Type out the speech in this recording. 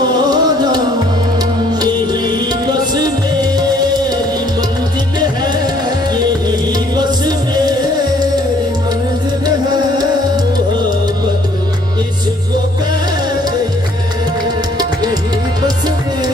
जाऊं। यही बस मेरी मंजिल है, यही बस मेरी मंजिल है, मोहब्बत इसको कहते हैं, यही बस।